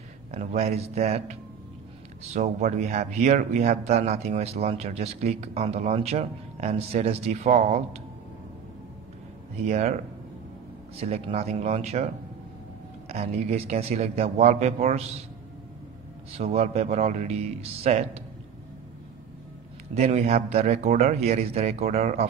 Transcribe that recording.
And where is that? So what we have here, we have the NothingOS launcher. Just click on the launcher and set as default. Here select Nothing launcher, and you guys can select the wallpapers. So wallpaper already set. Then we have the recorder. Here is the recorder of